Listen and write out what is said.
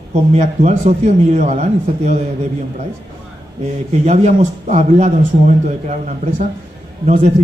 Con mi actual socio Emilio Galán, el CTO de Beonprice, que ya habíamos hablado en su momento de crear una empresa, nos decidimos.